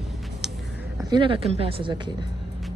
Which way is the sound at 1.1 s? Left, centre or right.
Centre.